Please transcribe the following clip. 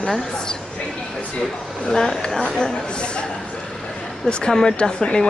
Honest. Look at this. This camera definitely